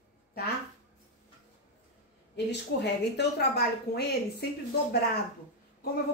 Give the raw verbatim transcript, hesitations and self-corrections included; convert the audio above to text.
tá? Ele escorrega. Então, eu trabalho com ele sempre dobrado. Como eu vou